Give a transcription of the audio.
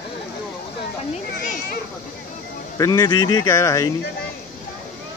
पन्नी दी नहीं, कह रहा है ही नहीं।